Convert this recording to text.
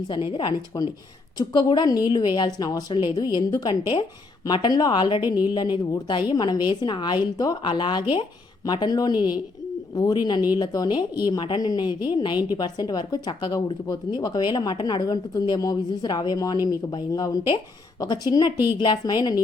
అనేది రానిచ్చుకోండి. చుక్క కూడా నీళ్లు వేయాల్సిన అవసరం లేదు, ఎందుకంటే మటన్లో ఆల్రెడీ నీళ్ళు అనేది ఊరుతాయి. మనం వేసిన ఆయిల్తో అలాగే మటన్లోని ఊరిన నీళ్ళతోనే ఈ మటన్ అనేది 90% వరకు చక్కగా ఉడికిపోతుంది. ఒకవేళ మటన్ అడుగంటుతుందేమో, విజిల్స్ రావేమో అని మీకు భయంగా ఉంటే ఒక చిన్న టీ గ్లాస్ మైన.